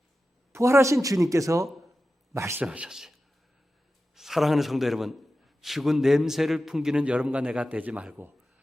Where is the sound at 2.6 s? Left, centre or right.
Centre.